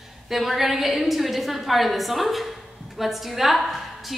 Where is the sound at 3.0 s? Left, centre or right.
Centre.